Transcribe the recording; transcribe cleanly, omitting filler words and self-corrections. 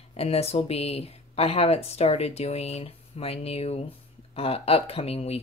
And this will be, I haven't started doing my new upcoming week.